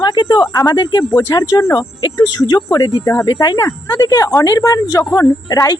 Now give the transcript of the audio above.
তোমাকে তো আমাদেরকে বোঝার জন্য একটু সুযোগ করে দিতে হবে, তাই না? অন্যদিকে অনির্বাণ যখন রাই